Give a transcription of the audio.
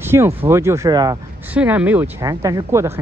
幸福就是虽然没有钱，但是过得很。